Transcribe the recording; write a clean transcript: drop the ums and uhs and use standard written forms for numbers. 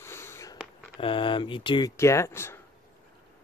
You do get